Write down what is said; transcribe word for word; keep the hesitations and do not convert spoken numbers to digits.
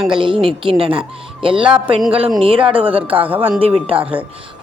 நிற்கின்றன. எல்லா பெண்களும் நீராடுவதற்காக வந்துவிட்டார்கள்.